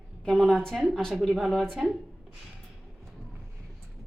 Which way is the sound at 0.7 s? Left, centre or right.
Centre.